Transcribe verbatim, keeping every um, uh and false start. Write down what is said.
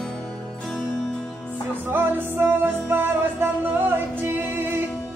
Seus olhos são dois faróis da noite.